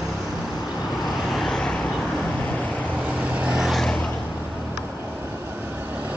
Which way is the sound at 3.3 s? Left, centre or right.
Centre.